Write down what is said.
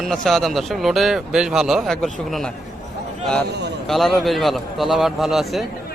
চাওয়া দাম দর্শক, লোডে বেশ ভালো, একবার শুকনো না, আর কালারও বেশ ভালো, তলাবাট ভালো আছে।